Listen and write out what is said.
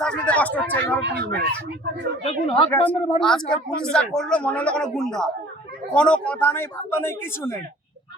শ্বাস নিতে কষ্ট হচ্ছে, এইভাবে পুলিশ মেরেছে। আজকে পুলিশ যা করলো মনে হলো কোনো গুন্ডা, কোনো কথা নেই, বার্তা নেই, কিছু নেই।